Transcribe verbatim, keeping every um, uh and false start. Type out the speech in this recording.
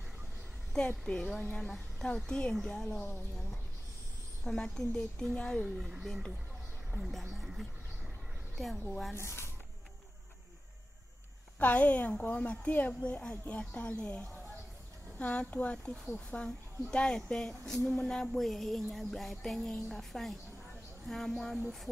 Te pe lo nyama tau ti engia lo nyama. Pamatinde tinya yoyo bendo kunda maji. Tengu wana. Kaye ngoma tie bwe ajiatale. Atu atifufa ntaepe numuna boye ye nyagba epenye inga fine. Amu amufu.